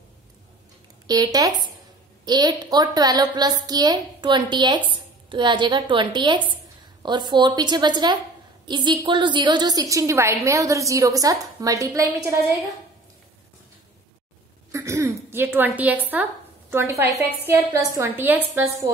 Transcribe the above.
8x, 8 और 12 plus किए 20x, तो ये आ जाएगा 20x और 4 पीछे बच रहा है, is equal to 0, जो 16 डिवाइड में है उधर 0 के साथ मल्टीप्लाई में चला जाएगा। ये 20x था, 25x square plus 20x plus 4।